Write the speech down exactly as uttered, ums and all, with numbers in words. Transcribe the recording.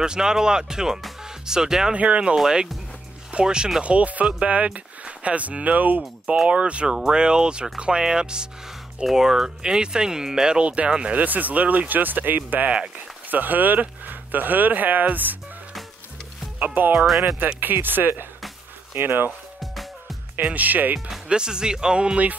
There's not a lot to them. So down here in the leg portion, the whole foot bag has no bars or rails or clamps or anything metal down there. This is literally just a bag. The hood, the hood has a bar in it that keeps it, you know, in shape. This is the only